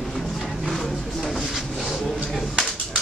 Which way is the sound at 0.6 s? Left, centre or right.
Centre.